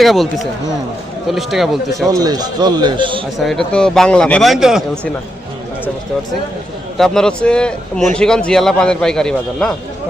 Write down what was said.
টাকা বলতেছে। 40 টাকা বলতেছে। 40 40। আচ্ছা, এটা তো বাংলা নেবাইন তো? এলসি না। আচ্ছা, বুঝতে পারছি। তো আপনার হচ্ছে মুন্সিগঞ্জ জিয়ালা পানের পাইকারি বাজার না?